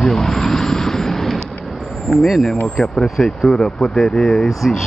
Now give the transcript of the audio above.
O mínimo que a prefeitura poderia exigir.